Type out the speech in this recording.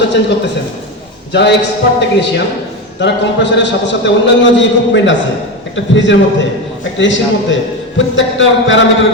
Change করতেছেন। যারা expert technician তারা কম্প্রেসারের সাথে সাথে অন্যান্য যে ইকুইপমেন্ট আছে একটা ফ্রিজের মধ্যে, একটা এসির মধ্যে, প্রত্যেকটা প্যারামিটার।